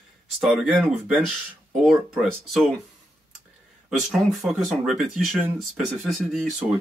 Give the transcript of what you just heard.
Start again with bench or press. So a strong focus on repetition, specificity, so